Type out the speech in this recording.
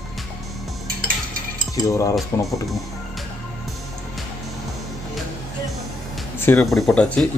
இது ஒரு அரை ஸ்பூனை போட்டுக்குவோம். சீரகப்பொடி போட்டாச்சு.